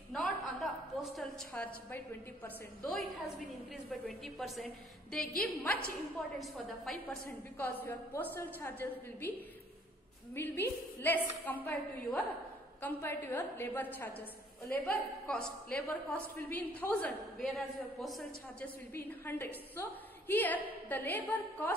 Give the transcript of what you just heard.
Not on the postal charge by 20%. Though it has been increased by 20%, they give much importance for the 5% because your postal charges will be less compared to your labor charges. Labor cost will be in thousand, whereas your postal charges will be in hundreds. So here the labor cost.